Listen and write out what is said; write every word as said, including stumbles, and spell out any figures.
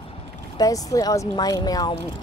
Basically, I was minding my own.